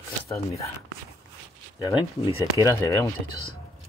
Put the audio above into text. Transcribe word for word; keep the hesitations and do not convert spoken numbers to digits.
Acá están, mira. Ya ven, ni siquiera se ve, muchachos.